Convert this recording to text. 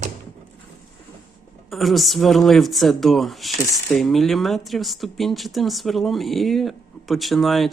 Розсверлив це до 6 мм ступінчатим сверлом і починаю.